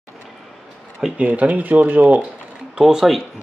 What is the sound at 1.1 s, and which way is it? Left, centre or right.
Speech, right.